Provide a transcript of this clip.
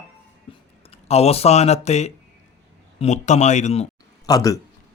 അവസാനത്തെ മുത്തമായിരുന്നു അത്.